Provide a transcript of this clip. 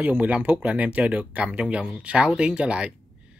Vô 15 phút là anh em chơi được, cầm trong vòng 6 tiếng trở lại.